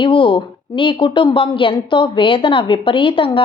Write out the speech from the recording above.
నీవు నీ కుటుంబం ఎంతో వేదన విపరీతంగా.